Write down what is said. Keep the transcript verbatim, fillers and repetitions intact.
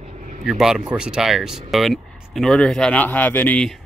your bottom course of tires. So in, in order to not have any